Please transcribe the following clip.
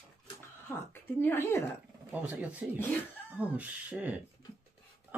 Huck, didn't you not hear that? What was that, your teeth? Oh, shit.